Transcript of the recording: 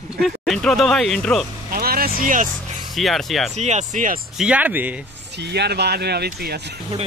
Intro दो भाई, intro. हमारा CS। CR CR CS CS CR बे। CR बाद में, अभी CS।